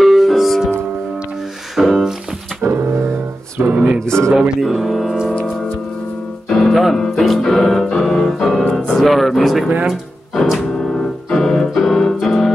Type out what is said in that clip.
So, this is what we need. This is what we need. Done. Thank you. This is our music man.